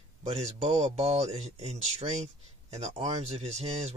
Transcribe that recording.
But his bow abhorred in strength, and the arms of his hands.